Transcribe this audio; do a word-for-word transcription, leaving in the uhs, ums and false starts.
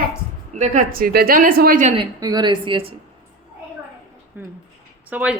দেখাচ্ছি, তাই জানে, সবাই জানে ওই ঘরে এসি আছে। হুম, সবাই।